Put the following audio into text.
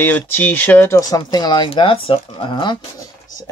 A t-shirt or something like that. So.